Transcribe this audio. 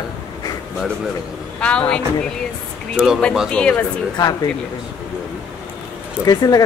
Madam ने रखा था। हाँ, वो इनके लिए स्क्रीनिंग बनती है वसीम खान के लिए। कैसे लगा?